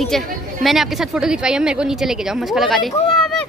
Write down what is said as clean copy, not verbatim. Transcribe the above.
नीचे मैंने आपके साथ फोटो खिंचवाई है, मेरे को नीचे लेके जाओ, मस्का लगा दे।